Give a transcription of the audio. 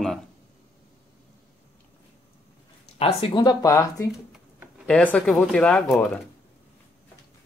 A segunda parte, essa que eu vou tirar agora.